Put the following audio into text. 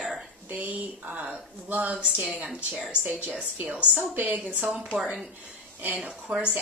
They love standing on the chairs. They just feel so big and so important. And of course,